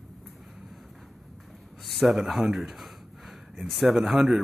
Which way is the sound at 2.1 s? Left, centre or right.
Centre.